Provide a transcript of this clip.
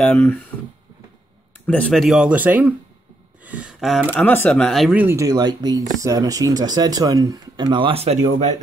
this video all the same. I must admit, I really do like these machines. I said so in my last video about